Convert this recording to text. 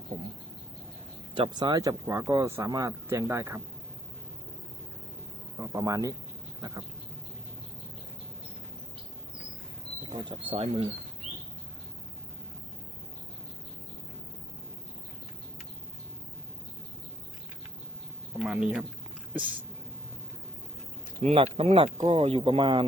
ผม จับซ้ายจับขวาก็สามารถแจ้งได้ครับ ก็ประมาณนี้นะครับ แล้วก็จับซ้ายมือ ประมาณนี้ครับ น้ำหนักก็อยู่ประมาณ